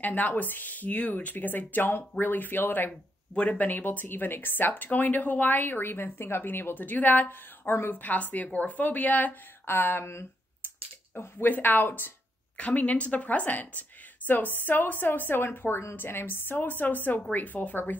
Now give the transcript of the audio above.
And that was huge because I don't really feel that I would have been able to even accept going to Hawaii or even think of being able to do that or move past the agoraphobia without coming into the present. So, so, so, so important. And I'm so, so, so grateful for everything.